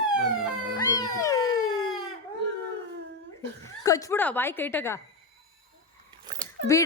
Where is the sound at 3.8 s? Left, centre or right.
Centre.